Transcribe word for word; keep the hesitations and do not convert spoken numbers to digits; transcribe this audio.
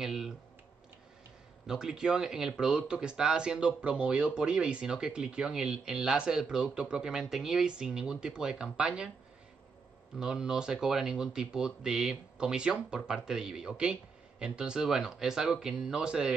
El no cliqueó en el producto que estaba siendo promovido por eBay, sino que cliqueó en el enlace del producto propiamente en eBay sin ningún tipo de campaña. No, no se cobra ningún tipo de comisión por parte de eBay, ¿ok? Entonces, bueno, es algo que no se debe.